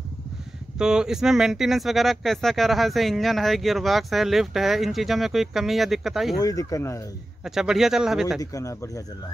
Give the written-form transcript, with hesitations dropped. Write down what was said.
तो इसमें मेंटेनेंस वगैरह कैसा क्या रहा है? जैसे इंजन है, गियर बॉक्स है, लिफ्ट है, इन चीज़ों में कोई कमी या दिक्कत आई है? कोई दिक्कत नहीं आई। अच्छा, बढ़िया चल रहा है अभी तक? कोई दिक्कत नहीं, बढ़िया चल रहा है।